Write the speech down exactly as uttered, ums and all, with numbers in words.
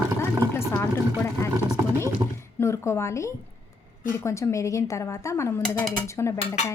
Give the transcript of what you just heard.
దీంట్లో సాల్ట్ని కూడా యాడ్ చేసుకొని నూరుకోవాలి. ఇది కొంచెం మెదిగిన తర్వాత మనం ముందుగా వేయించుకున్న బెండకాయ.